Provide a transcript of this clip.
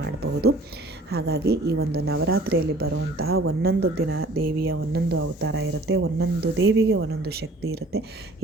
ಮಾಡಬಹುದು. ಹಾಗಾಗಿ ಈ ಒಂದು ನವರಾತ್ರಿಯಲ್ಲಿ ಬರುವಂತಹ ಒಂದೊಂದು ದಿನ ದೇವಿಯ ಒಂದೊಂದು ಅವತಾರ ಇರುತ್ತೆ, ಒಂದೊಂದು ದೇವಿಗೆ ಒಂದೊಂದು ಶಕ್ತಿ ಇರುತ್ತೆ.